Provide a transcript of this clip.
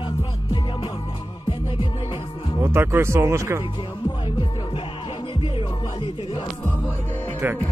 Вот такое солнышко. Так.